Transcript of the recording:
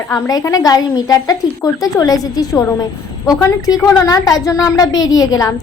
আমরা এখানে গাড়ির মিটারটা ঠিক করতে চলে এসেছি শোরুমে। ওখানে ঠিক হলো না, তার জন্য আমরা বেরিয়ে গেলাম।